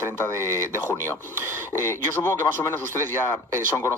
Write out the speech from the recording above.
30 de junio. Yo supongo que más o menos ustedes ya son conocedores.